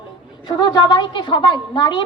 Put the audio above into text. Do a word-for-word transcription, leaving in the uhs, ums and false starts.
শুধু জবাইকে সবাই নারী।